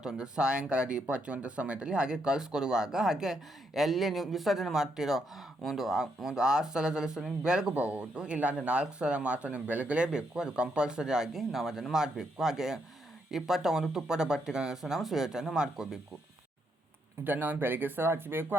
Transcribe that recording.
ಒಂದು ಸಾಯಂಕಾಲ ದೀಪ ಹಚ್ಚುವಂಥ ಸಮಯದಲ್ಲಿ ಹಾಗೆ ಕಳಿಸ್ಕೊಡುವಾಗ ಹಾಗೆ ಎಲ್ಲಿ ನೀವು ವಿಸರ್ಜನೆ ಮಾಡ್ತೀರೋ ಒಂದು 6 ಸಲದಲ್ಲಿ ಸಹ ನೀವು ಬೆಳಗಬಹುದು. ಇಲ್ಲಾಂದರೆ 4 ಸಲ ಮಾತ್ರ ನೀವು ಬೆಳಗಲೇಬೇಕು. ಅದು ಕಂಪಲ್ಸರಿ ಆಗಿ ನಾವು ಅದನ್ನು ಮಾಡಬೇಕು. ಹಾಗೆ 21 ತುಪ್ಪದ ಬತ್ತಿಗಳನ್ನು ಸಹ ನಾವು ಸಿದ್ಧತೆಯನ್ನು ಮಾಡ್ಕೋಬೇಕು. ಇದನ್ನು ನಾವು ಬೆಳಗ್ಗೆ ಸಹ ಹಚ್ಚಬೇಕು.